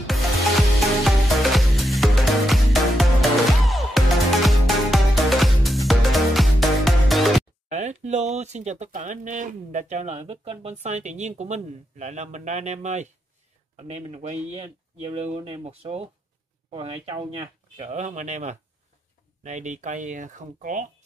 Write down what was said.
Hello, xin chào tất cả anh em đã trở lại với kênh bonsai tự nhiên của mình, lại là mình đây anh em ơi. Hôm nay mình quay giao lưu anh em một số phôi Hải Châu nha, cỡ không anh em à. Đây đi cây không có.